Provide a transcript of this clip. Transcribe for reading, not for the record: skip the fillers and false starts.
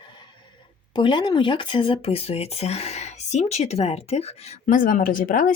Поглянемо, як це записується. 7 четвертих ми з вами розібралися.